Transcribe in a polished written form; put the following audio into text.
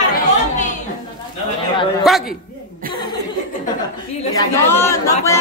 Coqui. No, no puede.